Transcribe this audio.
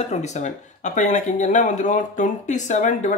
27. அப்போ எனக்கு இங்கே என்ன வந்துடும்? 27 divide.